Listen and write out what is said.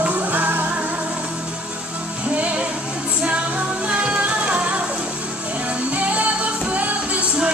I had the time of my life, and I never felt this way.